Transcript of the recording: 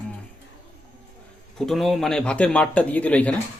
ফুটনো মানে ভাতের মারটা দিয়ে দিল এখানে।